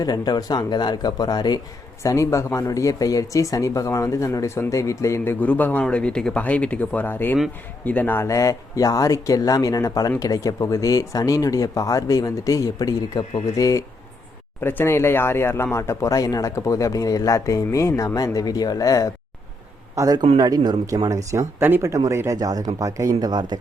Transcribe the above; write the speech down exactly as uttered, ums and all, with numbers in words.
ரெண்டரை வருஷம் அங்கே தான் இருக்க போகிறாரு. சனி பகவானுடைய பெயர்ச்சி, சனி பகவான் வந்து தன்னுடைய சொந்த வீட்டில் இருந்து குரு பகவானோட வீட்டுக்கு, பகை வீட்டுக்கு போகிறாரு. இதனால் யாருக்கெல்லாம் என்னென்ன பலன் கிடைக்க போகுது, சனியினுடைய பார்வை வந்துட்டு எப்படி இருக்க போகுது, பிரச்சனையில் யார் யாரெல்லாம் மாட்ட போகிறா, என்ன நடக்க போகுது அப்படிங்கிற எல்லாத்தையுமே நம்ம இந்த வீடியோவில். அதற்கு முன்னாடி இன்னொரு முக்கியமான விஷயம், தனிப்பட்ட முறையில் ஜாதகம் பார்க்க இந்த வாரத்தை.